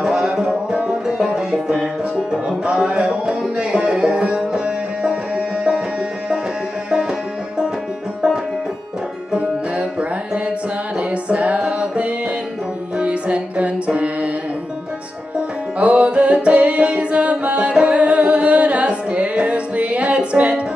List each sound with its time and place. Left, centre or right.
0.0 s music: centre
6.9 s music: centre
9.4 s music: right
15.3 s music: right